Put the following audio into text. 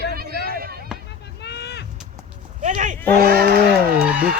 ઓ.